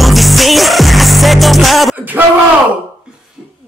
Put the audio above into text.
Movie scene. I said don't lie. Come on!